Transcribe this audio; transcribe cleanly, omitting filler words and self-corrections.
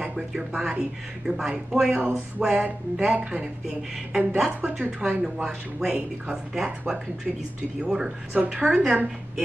With your body oil, sweat, that kind of thing. And that's what you're trying to wash away because that's what contributes to the odor. So turn them.